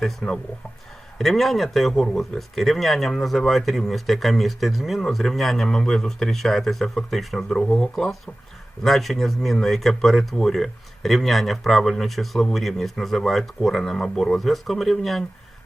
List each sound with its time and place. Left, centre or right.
0.0 s speech: centre